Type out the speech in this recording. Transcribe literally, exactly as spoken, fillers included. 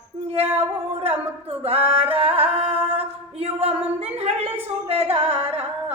ಯಾವೂರ ಮುತ್ತುಗಾರ, ಯುವ ಮುಂದಿನ ಹಳ್ಳಿ ಸುಬೇದಾರ.